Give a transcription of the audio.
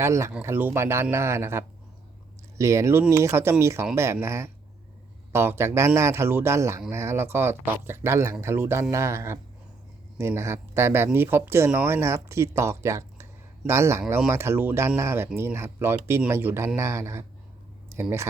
ด้านหลังทะลุมาด้านหน้านะครับ เหรียญรุ่นนี้เขาจะมี2แบบนะฮะ ตอกจากด้านหน้าทะลุด้านหลังนะฮะแล้วก็ตอกจากด้านหลังทะลุด้านหน้าครับ นี่นะครับ แต่แบบนี้พบเจอน้อยนะครับ ที่ตอกจาก ด้านหลังแล้วมาทะลุด้านหน้าแบบนี้นะครับรอยปิ้นมาอยู่ด้านหน้านะครับ เห็นไหมครับ